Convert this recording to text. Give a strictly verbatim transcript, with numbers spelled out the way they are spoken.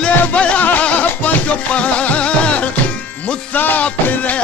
ويا پنهنجو پاڻ مسافر.